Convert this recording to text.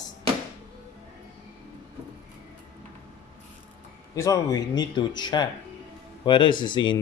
This one we need to check whether it is in